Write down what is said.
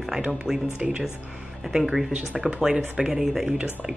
I don't believe in stages. I think grief is just like a plate of spaghetti that you just like